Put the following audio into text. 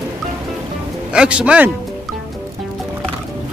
X-Men.